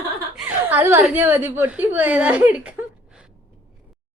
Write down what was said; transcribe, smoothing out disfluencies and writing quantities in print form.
അത് പറഞ്ഞാ മതി, പൊട്ടിപ്പോയതാ എടുക്കാം.